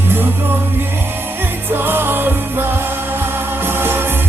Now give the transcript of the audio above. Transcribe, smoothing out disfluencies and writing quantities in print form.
อยู่ตรงนี้ให้ทรมาน